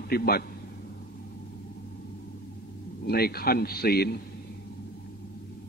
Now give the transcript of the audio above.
ฏิบัติ ในขั้นศีล